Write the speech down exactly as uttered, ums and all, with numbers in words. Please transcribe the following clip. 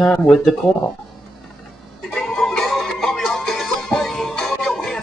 Time with the Claw.